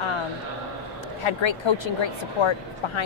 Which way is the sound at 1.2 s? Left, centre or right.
Left.